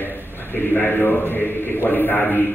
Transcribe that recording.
A che livello e che qualità di